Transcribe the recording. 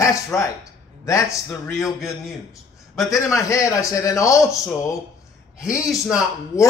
That's right. That's the real good news. But then in my head I said, and also, he's not